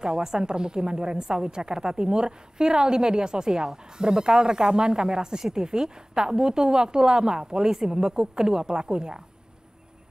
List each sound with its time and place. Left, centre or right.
0.0 s a woman's voice: centre